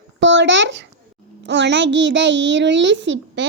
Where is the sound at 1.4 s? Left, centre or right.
Right.